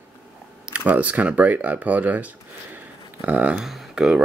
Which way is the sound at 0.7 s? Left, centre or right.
Centre.